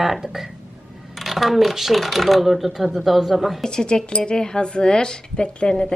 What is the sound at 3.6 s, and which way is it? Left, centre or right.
Speech, centre.